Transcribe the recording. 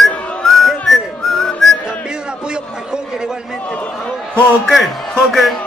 Gente, también un apoyo para Joker igualmente, por favor. Joker, Joker.